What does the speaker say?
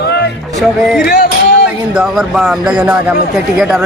সবে দোয়া করবা, আমরা যেন আগামীতে টিকিট আরো।